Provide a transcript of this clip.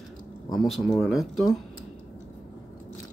Vamos a mover esto.